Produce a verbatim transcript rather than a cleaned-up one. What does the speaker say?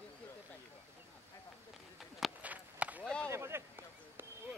Wow.